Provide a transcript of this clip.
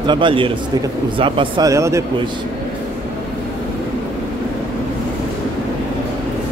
Trabalheira, você tem que usar a passarela depois.